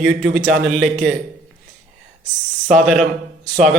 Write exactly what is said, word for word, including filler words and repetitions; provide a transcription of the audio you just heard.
YouTube ചാനലിലേക്ക് സാദരം സ്വാഗതം.